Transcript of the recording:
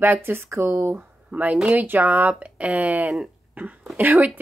Back to school, my new job, and everything.